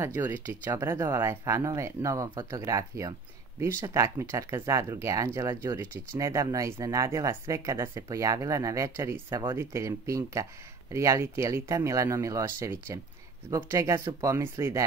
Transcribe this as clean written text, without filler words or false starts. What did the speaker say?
Đuričić obradovala je fanove novom fotografijom. Bivša takmičarka Zadruge Anđela Đuričić nedavno je iznenadila sve kada se pojavila na večeri sa voditeljem Pinka reality elita Milanom Miloševićem, zbog čega su pomislili da je